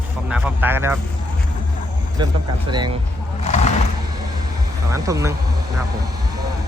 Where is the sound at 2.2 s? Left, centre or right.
Centre.